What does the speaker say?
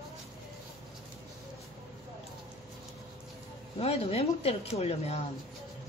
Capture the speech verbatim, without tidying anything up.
요 아이도 외목대로 키우려면.